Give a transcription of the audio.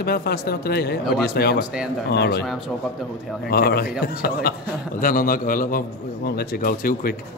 Belfast now today, eh? Or do you stay No, that's me. I'm over? Staying down now, so I am, so I'll go up to the hotel here and kick my feet up and chill out. Well, then I won't let you go too quick.